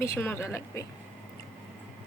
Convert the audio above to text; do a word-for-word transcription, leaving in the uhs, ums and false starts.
বেশি মজা লাগবে।